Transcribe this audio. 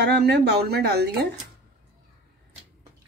सारा हमने बाउल में डाल दिया।